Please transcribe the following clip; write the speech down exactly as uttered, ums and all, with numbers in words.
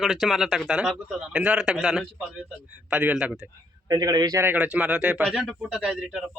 ఇక్కడ వచ్చి మాట్లాడితే తగ్గుతానా? తగ్గుతుంది అన్న. ఎంతవరకు తగ్గుతాను? ఐదు నుంచి పదివేలు తగ్గుతుంది. పదివేలు తగ్గుతాయి. ఫ్రెండ్స్, ఇక్కడ విషయాలు ఇక్కడ వచ్చి మాట్లాడితే ప్రజెంట్ పూటకు ఐదు లీటర్.